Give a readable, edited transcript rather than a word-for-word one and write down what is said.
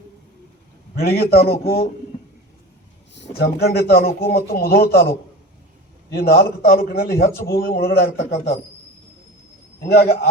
ಬೀಳಗಿ ತಾಲೂಕು, ಜಮಖಂಡಿ ತಾಲೂಕು ಮತ್ತು ಮುಧೋಳ ತಾಲೂಕು, ಈ 4 ತಾಲೂಕಿನಲ್ಲಿ ಹೆಚ್ಚು ಭೂಮಿ ಮುಳುಗಡೆ ಆಗ್ತಕ್ಕಂಥದ್ದು. ಹಿಂಗಾಗಿ.